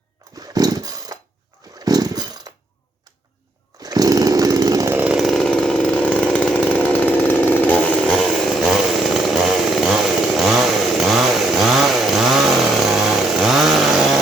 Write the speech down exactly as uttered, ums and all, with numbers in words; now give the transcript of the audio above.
(no speech)